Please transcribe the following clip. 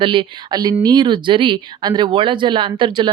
ಅಲ್ಲಿ ನೀರು ಜರಿ, ಅಂದರೆ ಒಳಜಲ ಅಂತರ್ಜಲ.